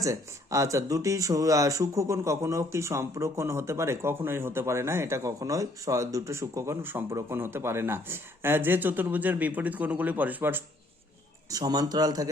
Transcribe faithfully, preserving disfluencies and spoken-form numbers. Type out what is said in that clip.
আছে। আচ্ছা, দুটি সূক্ষ্মকোণ কখনো কি সম্পূরক কোণ হতে পারে? কখনোই হতে পারে না। এটা কখনোই দুটো সূক্ষ্মকোণ সম্পূরক কোণ হতে পারে না। যে চতুর্ভুজের বিপরীত কোণগুলি পরস্পর সমান্তরাল থাকে।